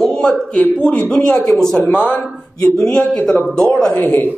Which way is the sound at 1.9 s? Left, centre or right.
Left.